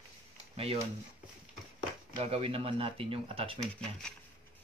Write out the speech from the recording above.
Ngayon, gagawin naman natin yung attachment niya.